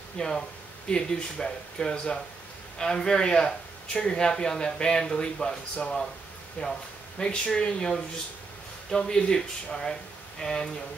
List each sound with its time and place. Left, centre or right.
0.2 s speech: centre